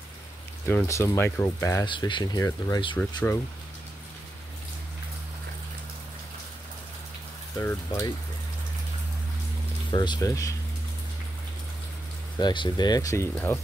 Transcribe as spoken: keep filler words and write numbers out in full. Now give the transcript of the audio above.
Doing some micro bass fishing here at the Rice Ripsroad. Third bite. First fish. Actually, they actually eating healthy.